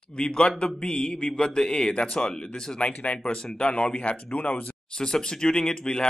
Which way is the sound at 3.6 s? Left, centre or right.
Left.